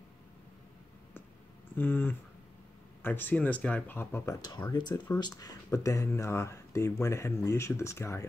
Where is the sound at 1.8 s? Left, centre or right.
Centre.